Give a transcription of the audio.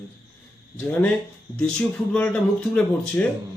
যেখানে দেশীয় ফুটবলটা মুখ থুবড়ে পড়ছে।